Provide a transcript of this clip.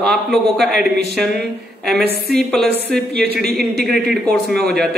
आप लोगों का admission MSc plus PhD integrated course में हो जाता है।